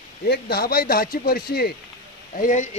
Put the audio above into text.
एक 10 बाय 10ची फरशी आहे.